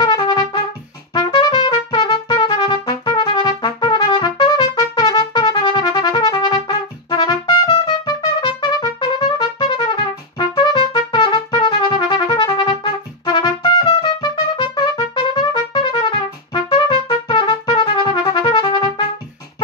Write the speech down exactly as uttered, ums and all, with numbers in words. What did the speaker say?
(no speech)